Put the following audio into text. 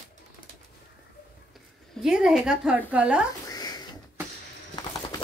ये रहेगा third colour.